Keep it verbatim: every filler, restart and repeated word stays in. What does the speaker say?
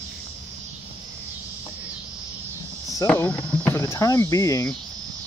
So, for the time being,